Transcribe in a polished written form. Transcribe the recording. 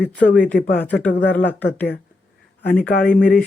चव येते पहा, चटकदार लागतात त्या. आणि काळी मिरी.